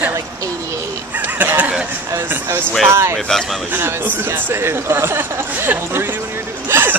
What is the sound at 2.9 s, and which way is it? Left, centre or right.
Speech, right.